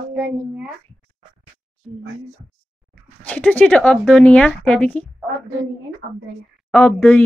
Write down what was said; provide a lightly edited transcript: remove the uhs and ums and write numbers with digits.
छिटो छिटो। अब्दोनिया, त्यहाँदेखि? अब्दोनिया।